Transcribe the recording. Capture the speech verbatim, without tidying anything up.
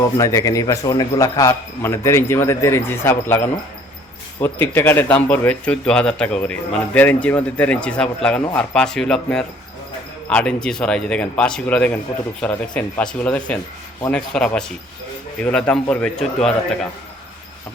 আপনার দেখেন এই পাশে অনেকগুলা খাট, মানে দেড় ইঞ্চির মধ্যে দেড় ইঞ্চি সাপোর্ট লাগানো। প্রত্যেকটা খাটের দাম পড়বে চোদ্দো হাজার টাকা করে, মানে দেড় ইঞ্চির মধ্যে দেড় ইঞ্চি সাপোর্ট লাগানো। আর পাশে হলো আপনার আট ইঞ্চি সরাই। যে দেখেন পাশিগুলো দেখেন কতটুকু সরা, দেখছেন পাশিগুলো দেখছেন অনেক সরা পাশি। এগুলোর দাম পড়বে চোদ্দো হাজার টাকা।